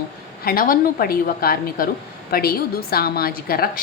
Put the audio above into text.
ಹಣವನ್ನು ಪಡೆಯುವ ಕಾರ್ಮಿಕರು ಪಡೆಯುವುದು ಸಾಮಾಜಿಕ ರಕ್ಷಣೆ.